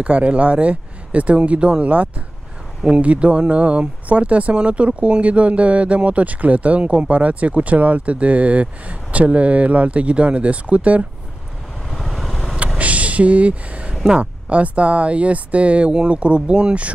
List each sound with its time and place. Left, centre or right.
0.0 s speech: right
11.9 s vehicle: centre
12.7 s vehicle: right
14.0 s speech: right